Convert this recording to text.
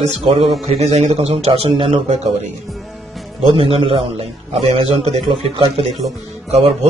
इस कवर को खरीदने जाएंगे तो कम से कम 499 रुपये कवर है। ये बहुत महंगा मिल रहा है ऑनलाइन। आप अमेज़न पे देख लो, फ्लिपकार्ट पे देख लो, कवर बहुत।